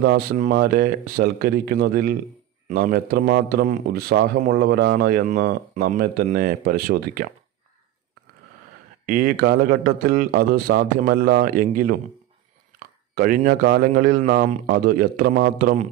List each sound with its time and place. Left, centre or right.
0.0 s speech: right
9.0 s speech: right